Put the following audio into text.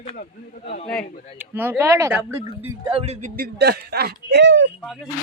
મને કાઢો.